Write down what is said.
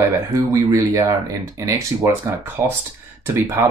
About who we really are and actually what it's going to cost to be part